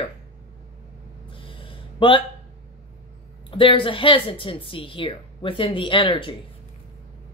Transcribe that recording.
But there's a hesitancy here within the energy.